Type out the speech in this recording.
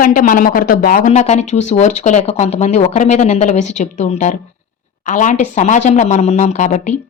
అంటే మనం ఒకరితో బాగున్నా కానీ చూసి ఓర్చుకోలేక కొంతమంది ఒకరి మీద నిందలు వేసి చెప్తూ ఉంటారు. అలాంటి సమాజంలో మనం ఉన్నాం కాబట్టి.